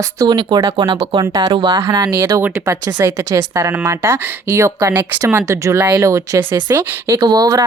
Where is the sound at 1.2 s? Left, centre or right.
Right.